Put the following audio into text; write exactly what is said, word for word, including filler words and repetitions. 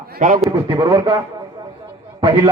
करा कुस्ती, बरोबर का? पहिला.